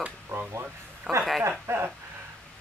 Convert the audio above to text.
Wrong one. Okay.